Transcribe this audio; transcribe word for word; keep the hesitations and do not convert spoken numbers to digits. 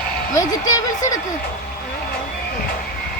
Vegetables എടുക്ക്.